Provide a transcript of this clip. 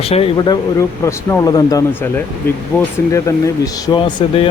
പക്ഷേ ഇവിടെ ഒരു പ്രശ്നമുള്ളത് എന്താണെന്ന് വെച്ചാൽ ബിഗ് ബോസിന്റെ തന്നെ വിശ്വാസ്യതയെ